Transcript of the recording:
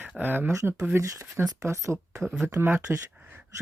Można powiedzieć w ten sposób, wytłumaczyć, że